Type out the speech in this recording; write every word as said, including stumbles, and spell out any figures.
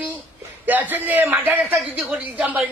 আসলে মার্ডার একটা যদি করে দিতাম পারি।